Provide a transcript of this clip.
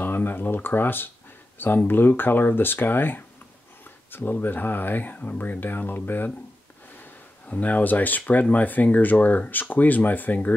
On that little cross is on blue color of the sky. It's a little bit high. I'm going to bring it down a little bit. And now as I spread my fingers or squeeze my fingers,